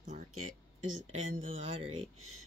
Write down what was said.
Market and the lottery.